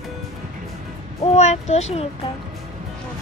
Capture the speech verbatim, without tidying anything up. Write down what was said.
О, точно вулкан.